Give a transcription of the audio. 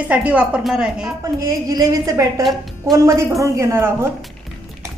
साठी वापरणार आहे. आपण हे जिलेबीचं बॅटर कोनमध्ये भरून घेणार आहोत.